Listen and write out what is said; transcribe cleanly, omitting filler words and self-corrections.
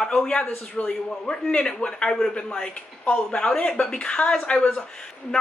Oh yeah, this is really well written, and I would have been like all about it. But because I was not